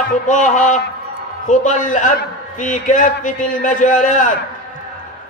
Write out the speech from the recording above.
خطاها خطى الأب في كافة المجالات.